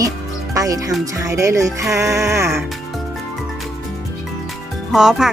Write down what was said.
ไปทำใช้ได้เลยค่ะ หอผัก